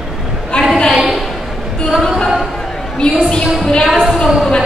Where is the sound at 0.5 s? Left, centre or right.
Left.